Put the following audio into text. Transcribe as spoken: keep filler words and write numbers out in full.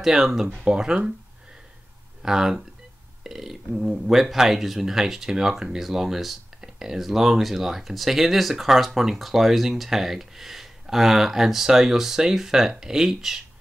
Down the bottom, uh, web pages in H T M L can be as long as as long as you like. And so here there's the corresponding closing tag, uh, and so you'll see for each